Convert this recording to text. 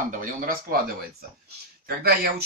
Он раскладывается. Когда я